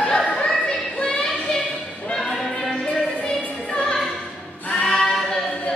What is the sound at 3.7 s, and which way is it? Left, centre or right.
Music, centre.